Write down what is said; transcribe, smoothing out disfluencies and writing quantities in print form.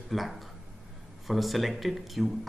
Black for the selected Q.